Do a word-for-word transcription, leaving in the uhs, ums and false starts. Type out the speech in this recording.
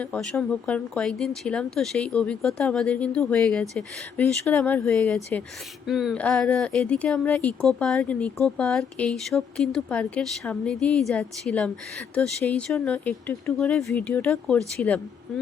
অসম্ভব, কারণ কয়েকদিন ছিলাম তো সেই অভিজ্ঞতা আমাদের কিন্তু হয়ে গেছে, বিশেষ করে আমার হয়ে গেছে। আর এদিকে আমরা eco park, Nicco park এইসব কিন্তু পার্কের সামনে দিয়েই যাচ্ছিলাম, তো সেই জন্য একটু একটু করে ভিডিওটা করছিলাম।